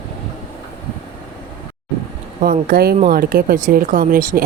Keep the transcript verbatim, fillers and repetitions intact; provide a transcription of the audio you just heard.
వంకాయ మామిడికాయ పచ్చిరొయ్యల కాంబినేషన్.